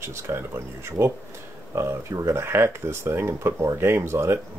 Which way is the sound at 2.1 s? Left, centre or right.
Right.